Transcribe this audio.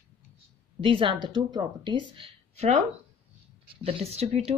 These are the two properties from the distributive